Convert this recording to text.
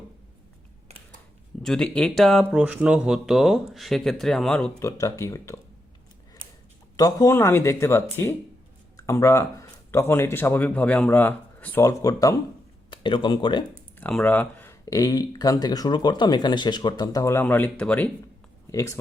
যদি এটা প্রশ্ন হতো, সেক্ষেত্রে আমার উত্তরটা কি হইতো? তখন আমি দেখতে পাচ্ছি, আমরা তখন এটি স্বাভাবিকভাবে আমরা সলভ করতাম এরকম করে। আমরা এইখান থেকে শুরু করতাম, এখানে শেষ করতাম। তাহলে আমরা লিখতে পারি এক্স।